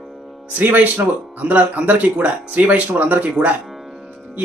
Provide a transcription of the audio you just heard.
శ్రీ వైష్ణవు అందరికీ కూడా, శ్రీ వైష్ణవులందరికీ కూడా.